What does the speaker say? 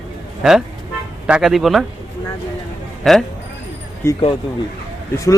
হ্যাঁ, টাকা দিব না? হ্যাঁ, কি কও তুমি?